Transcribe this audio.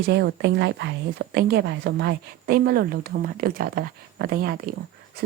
ထဲကိုသိမ်းလိုက်ပါတယ်ဆိုသိမ်းခဲ့ပါတယ်ဆိုမိုင်းသိမ်းမလို့လုံတော့မှပြုတ်ကျသွားတာမသိမ်းရသေးဘူး။